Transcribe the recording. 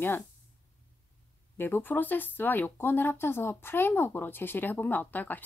내부 프로세스와 요건을 합쳐서 framework로 제시를 해보면 어떨까.